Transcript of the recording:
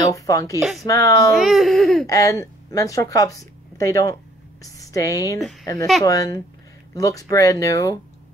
No funky smells. And menstrual cups, they don't stain. And this one looks brand new.